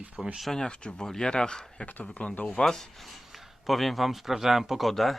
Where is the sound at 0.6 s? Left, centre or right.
Centre.